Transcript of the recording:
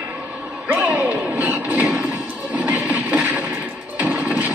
Go!